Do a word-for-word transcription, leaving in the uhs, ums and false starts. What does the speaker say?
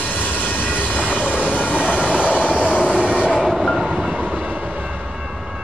(no speech)